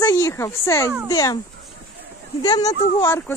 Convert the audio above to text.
Заїхав, все, йдемо. Йдемо на ту горку.